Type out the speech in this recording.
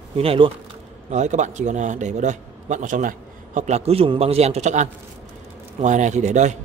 Như này luôn. Đấy, các bạn chỉ cần để vào đây, vặn vào trong này, hoặc là cứ dùng băng gen cho chắc ăn. Ngoài này thì để đây.